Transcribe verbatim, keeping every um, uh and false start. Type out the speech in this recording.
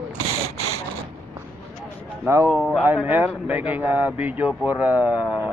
Now I'm here making a video for uh,